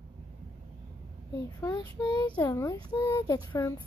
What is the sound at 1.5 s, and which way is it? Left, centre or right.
A child's voice, centre.